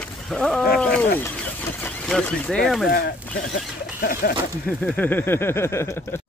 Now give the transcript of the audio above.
Oh, got some damage.